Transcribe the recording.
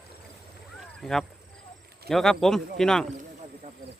นี่ครับ เดี๋ยวครับผมพี่น้อง